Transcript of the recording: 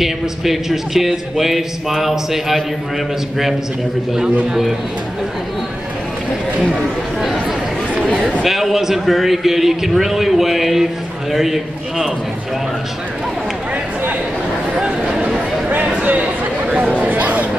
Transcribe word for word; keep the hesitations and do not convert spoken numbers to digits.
Cameras, pictures, kids, wave, smile, say hi to your grandmas and grandpas and everybody real quick. That wasn't very good. You can really wave. There you go. Oh my gosh.